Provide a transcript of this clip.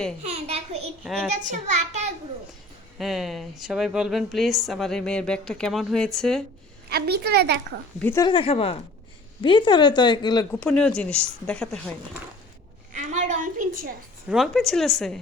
হ্যাঁ দেখো, এটা হচ্ছে ওয়াটার গ্রুপ। হ্যাঁ, সবাই বলবেন প্লিজ আমার এই মেয়ের ব্যাগটা কেমন হয়েছে। আর ভিতরে দেখো। ভিতরে দেখাবা? ভিতরে তো এগুলো গোপনীয় জিনিস, দেখাতে হয় না। আমার রং পেন্সিল আছে। রং পেন্সিল আছে?